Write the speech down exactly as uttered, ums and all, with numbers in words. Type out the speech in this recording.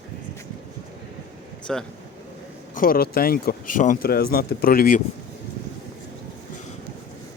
Це коротенько, що вам треба знати про Львів.